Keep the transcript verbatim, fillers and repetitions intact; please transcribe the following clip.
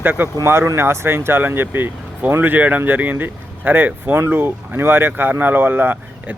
సీతక్క కుమారుణ్ణి ఆశ్రయించాలని చెప్పి ఫోన్లు చేయడం జరిగింది. సరే, ఫోన్లు అనివార్య కారణాల వల్ల.